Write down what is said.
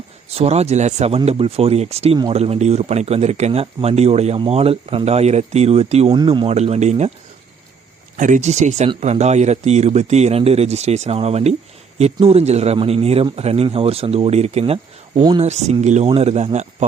ஸ்வராஜில் 744 XT model வண்டி விற்பனைக்கு வந்திருக்குங்க. வண்டியோடைய மாடல் 2021 மாடல் வண்டிங்க. ரெஜிஸ்ட்ரேஷன் 2022 ரெஜிஸ்ட்ரேஷன் ஆன வண்டி. 800 சில்லரை மணி நேரம் ரன்னிங் ஹவர்ஸ் வந்து ஓடி இருக்குங்க. Owner single owner தாங்க.